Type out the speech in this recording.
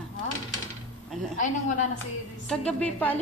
Ha? Ano? Ay, nang wala na si Kagabi pa.